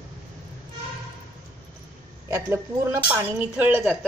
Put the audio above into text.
यातलं पूर्ण पाणी निथळलं जातं.